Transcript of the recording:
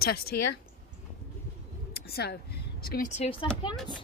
Test here. So, just give me 2 seconds.